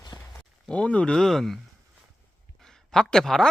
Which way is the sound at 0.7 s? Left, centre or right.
Left.